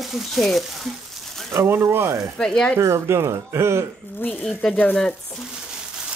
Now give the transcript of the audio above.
Shape. I wonder why. But yet, Here, I've done it. We eat the donuts.